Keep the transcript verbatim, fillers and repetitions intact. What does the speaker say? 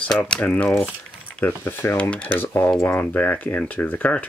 Up and know that the film has all wound back into the cartridge.